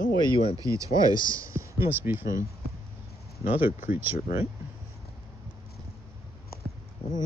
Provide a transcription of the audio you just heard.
No way you went pee twice. It must be from another creature, right? I don't